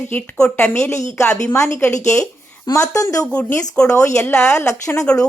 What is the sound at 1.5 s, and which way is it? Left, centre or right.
Speech, left.